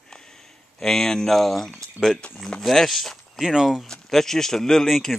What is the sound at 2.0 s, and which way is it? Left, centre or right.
Speech, centre.